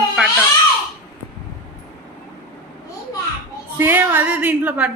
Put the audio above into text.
పడ్డాం. సేమ్ అదే దీంట్లో పడ్డాం.